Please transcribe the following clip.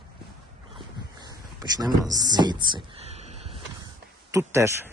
Почнемо звідси. Тут теж.